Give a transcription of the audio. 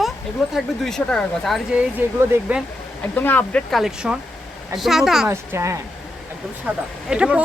এগুলো থাকবে 200 টাকা গজ। আর যে এই যেগুলো দেখবেন একদমই আপডেট কালেকশন, একদম নতুন আসছে। হ্যাঁ, একদম সাদা। এটা।